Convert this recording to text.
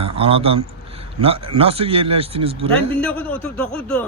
Anadan nasıl yerleştiniz buraya? Ben 1939 doğumluyum.